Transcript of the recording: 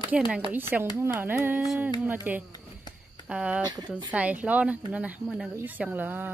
Kia nàng có ít xong không nào nữa, không nào chị. Của tuần xài lo nè, tụi nó nè, mà nàng có ít xong là.